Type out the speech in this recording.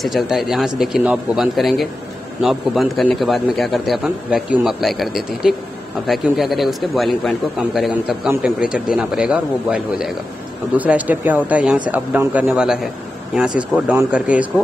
से चलता है। यहाँ से देखिए नॉब को बंद करेंगे, नॉब को बंद करने के बाद में क्या करते हैं अपन, वैक्यूम अप्लाई कर देते हैं, ठीक। अब वैक्यूम क्या करेगा, उसके बॉइलिंग पॉइंट को कम करेगा, मतलब कम टेम्परेचर देना पड़ेगा और वो बॉयल हो जाएगा। अब दूसरा स्टेप क्या होता है, यहाँ से अप डाउन करने वाला है, यहाँ से इसको डाउन करके इसको।